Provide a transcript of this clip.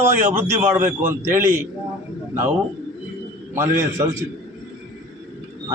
ಅಭಿವೃದ್ಧಿ ಮಾಡಬೇಕು ಅಂತೇಳಿ ನಾವು ಮನವಿಯನ್ನು ಸಲ್ಲಿಸಿದ್ವಿ.